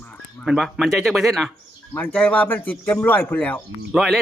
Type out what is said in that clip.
แม่นบ่มั่นใจจักเปอร์เซ็นต์อ่ะ มั่นใจว่ามันสิเต็มร้อยพุ่นแล้ว 100เลย